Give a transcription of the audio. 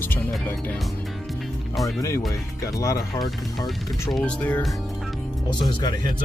Let's turn that back down. All right, but anyway, got a lot of hard controls there. Also has got a heads